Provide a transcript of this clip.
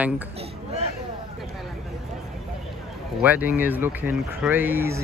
Wedding is looking crazy.